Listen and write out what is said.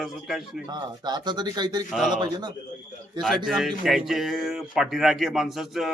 काहीच नाही. हा, तर आता तरी काहीतरी झालं पाहिजे ना, त्यासाठी ते आमची मोहीम आहे. त्याचे पाठीराखे माणसाचं.